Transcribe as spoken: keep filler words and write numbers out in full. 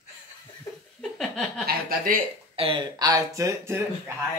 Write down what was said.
Eh tadi eh A C C.